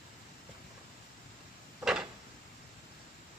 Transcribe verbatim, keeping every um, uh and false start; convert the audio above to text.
(no speech)